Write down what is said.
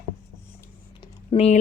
നീളം.